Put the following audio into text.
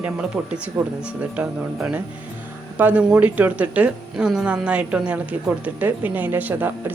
നമ്മൾ പൊട്ടിച്ച് കൊടുത്തത് കേട്ടോ, അതുകൊണ്ടാണ്. അപ്പോൾ അതും കൂടി ഇട്ട് കൊടുത്തിട്ട് ഒന്ന് നന്നായിട്ടൊന്ന് ഇളക്കി കൊടുത്തിട്ട് പിന്നെ അതിന്റെ ശേഷം ഒരു